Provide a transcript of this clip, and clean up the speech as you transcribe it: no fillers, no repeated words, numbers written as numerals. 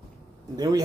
And then we